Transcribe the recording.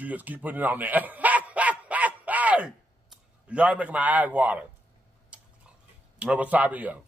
You just keep putting it on there. Y'all making my eyes water. The wasabi.